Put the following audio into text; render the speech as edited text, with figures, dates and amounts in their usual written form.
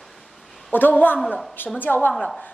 我都忘了。什么叫忘了？